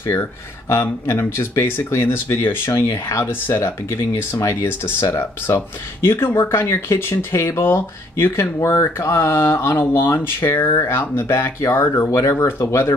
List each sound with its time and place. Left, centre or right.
0.0 s speech: left